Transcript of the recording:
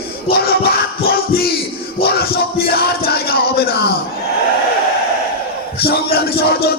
কোন বামপন্থী, কোন শক্তির আর জায়গা হবে না। সংগ্রামী সহযোদ্ধা।